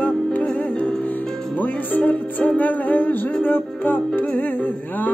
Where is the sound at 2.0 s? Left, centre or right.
Left.